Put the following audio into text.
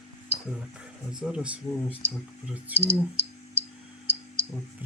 Так, а зараз він ось так працює. От.